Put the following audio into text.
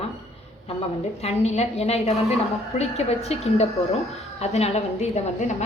நம்ம வந்து தண்ணியில், ஏன்னா இதை வந்து நம்ம புளிக்க வச்சு கிண்ட போகிறோம். அதனால வந்து இதை வந்து நம்ம